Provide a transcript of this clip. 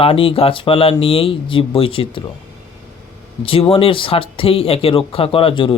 প্রাণী গাছপালা নিয়েই জীববৈচিত্র্য। জীবনের স্বার্থেই একে রক্ষা করা জরুরি।